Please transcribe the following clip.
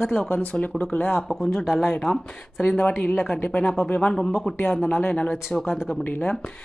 பக்கத்தில் உட்காந்து சொல்லி கொடுக்கல. அப்போ கொஞ்சம் டல் ஆகிட்டான். சரி இந்த வாட்டி இல்லை கண்டிப்பாக, ஏன்னா அப்போ விவான் ரொம்ப குட்டியாக இருந்தனால என்னால் வச்சு உட்காந்துக்க முடியல.